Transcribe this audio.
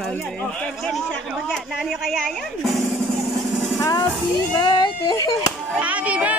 O yan, o, Ken, Ken, isa ka bagya. Nanu ya kaya yan? Happy birthday! Happy